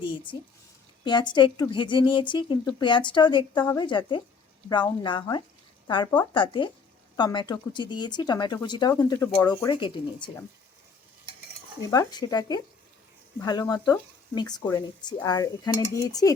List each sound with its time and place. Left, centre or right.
0.3 s speech: centre
11.9 s speech: centre